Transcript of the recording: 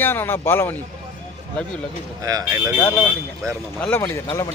Anna Balamani, love you, love you. I love you. வேற level நீங்க. வேற மாமா. நல்ல மனிதர், நல்ல மனிதர்.